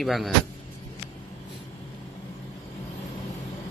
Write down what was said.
Banget.